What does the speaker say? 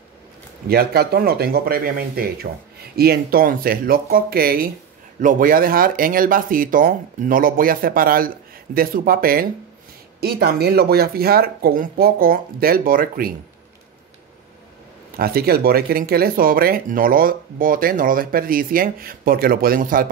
Ya el cartón lo tengo previamente hecho. Y entonces los cupcakes los voy a dejar en el vasito. No los voy a separar de su papel. Y también los voy a fijar con un poco del buttercream. Así que el buttercream que le sobre, no lo boten, no lo desperdicien, porque lo pueden usar.